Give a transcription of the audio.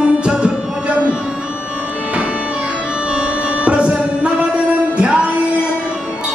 చతుర్భుజం ప్రసన్నవదనం ధ్యాయేత్.